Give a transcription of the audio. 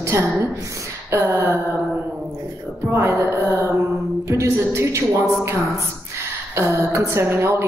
10 produced 31 scans concerning only